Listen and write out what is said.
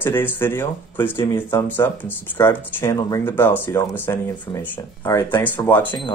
Today's video, please give me a thumbs up and subscribe to the channel and ring the bell so you don't miss any information. Alright, thanks for watching.